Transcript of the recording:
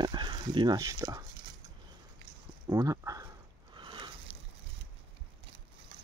Di nascita. Una.